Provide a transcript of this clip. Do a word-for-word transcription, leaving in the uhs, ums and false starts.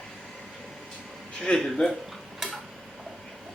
Şu şekilde.